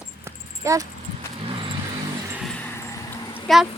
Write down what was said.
Gel. Gel.